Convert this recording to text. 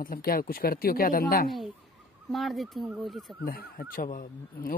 मतलब क्या कुछ करती हो क्या धंधा? मार देती हूँ गोली सबको। अच्छा।